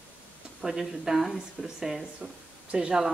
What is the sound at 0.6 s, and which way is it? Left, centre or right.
A woman's voice, centre.